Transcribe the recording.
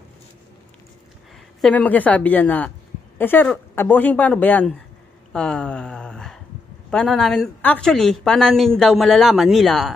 Kasi may magsasabi dyan na, eh sir, bossing, paano ba yan? Paano namin, actually, paano namin daw malalaman nila?